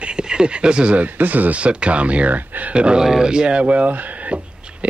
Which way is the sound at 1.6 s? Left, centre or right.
Right.